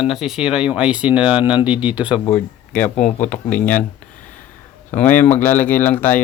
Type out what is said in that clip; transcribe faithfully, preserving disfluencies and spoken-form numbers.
Nasisira yung I C na nandito sa board, kaya pumuputok din yan. So ngayon maglalagay lang tayo.